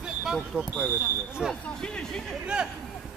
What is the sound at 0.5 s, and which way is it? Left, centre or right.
Speech, centre.